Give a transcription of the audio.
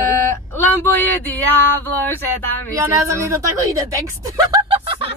Lambo je Diablo, šeta mi. Ja ne znam ni da tako ide tekst.